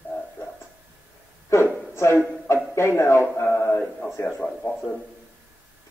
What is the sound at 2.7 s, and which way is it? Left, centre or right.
Speech, left.